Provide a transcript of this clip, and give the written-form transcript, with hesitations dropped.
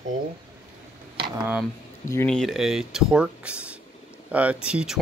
Hole. You need a Torx T20.